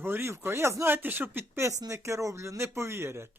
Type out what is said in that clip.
Горівку. Я знаєте, що підписники роблю, не повірять.